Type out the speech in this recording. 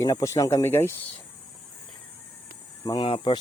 Kinapos lang kami, guys. Mga first.